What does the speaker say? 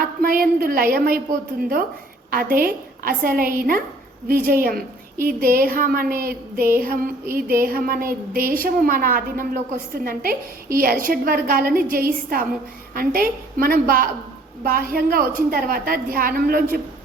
ఆత్మయందు లయమైపోతుందో అదే అసలైన విజయం. ఈ దేహం అనే దేశము మన ఆధీనంలోకి వస్తుందంటే ఈ అరిషడ్వర్గాలని జయిస్తాము. అంటే మనం బాహ్యంగా వచ్చిన తర్వాత ధ్యానంలోంచి.